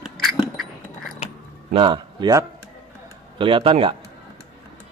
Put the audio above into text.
Nah, lihat. Kelihatan nggak?